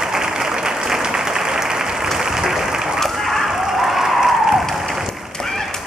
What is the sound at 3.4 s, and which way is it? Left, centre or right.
Applause, centre.